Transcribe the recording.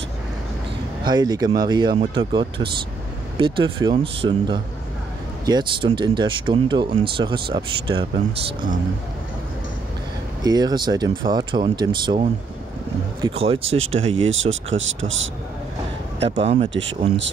Heilige Maria, Mutter Gottes, bitte für uns Sünder, jetzt und in der Stunde unseres Absterbens. Amen. Ehre sei dem Vater und dem Sohn, gekreuzigter Herr Jesus Christus. Erbarme dich unser.